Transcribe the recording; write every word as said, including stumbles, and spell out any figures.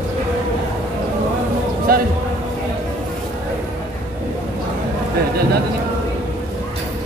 Besar ini. Eh, dia datang.